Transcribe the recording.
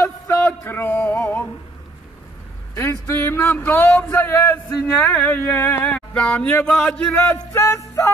Masakrom. I z tym nam dobrze jest i nie jest. Nam nie wadzi lecz.